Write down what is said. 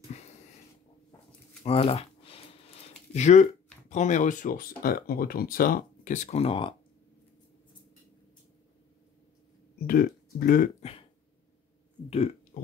Voilà. Je prends mes ressources. On retourne ça. Qu'est-ce qu'on aura? 2 bleus, 2.